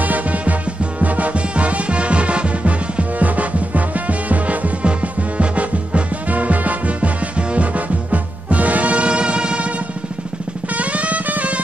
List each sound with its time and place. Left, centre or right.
0.0 s music: right
10.7 s drum: right